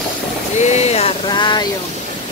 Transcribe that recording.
Sí, a rayo.